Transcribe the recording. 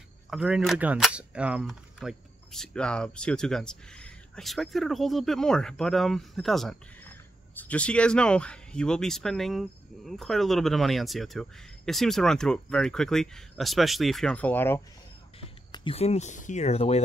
I'm very new to guns, like CO2 guns. I expected it to hold a little bit more, but it doesn't. So just so you guys know, you will be spending quite a little bit of money on CO2. It seems to run through it very quickly, especially if you're on full auto. You can hear the way